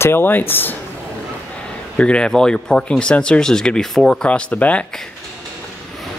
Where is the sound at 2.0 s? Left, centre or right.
Centre.